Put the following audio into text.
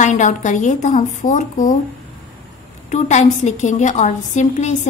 Find out करिए। तो हम 4 को 2 टाइम्स लिखेंगे और सिंपली इसे।